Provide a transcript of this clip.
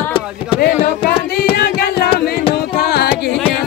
वे लोकां दियां गल्लां मैनू खा गईयां।